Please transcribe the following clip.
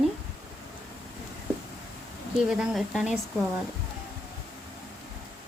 ఈ విధంగా ఇట్లా అనేసుకోవాలి.